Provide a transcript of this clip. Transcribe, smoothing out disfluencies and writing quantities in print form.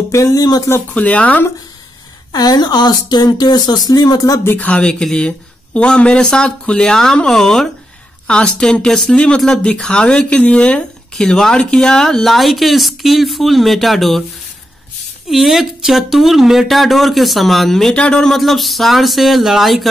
Openly मतलब खुलेआम, and ऑस्टेंटेशसली मतलब दिखावे के लिए। वह मेरे साथ खुलेआम और ऑस्टेंटेशसली मतलब दिखावे के लिए खिलवाड़ किया। Like a skilful Matador, एक चतुर मेटाडोर के समान। मेटाडोर मतलब सांड से लड़ाई।